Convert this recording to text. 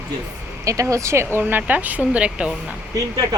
এটা হচ্ছে ওড়নাটা, সুন্দর একটা ওড়না। তিনটা।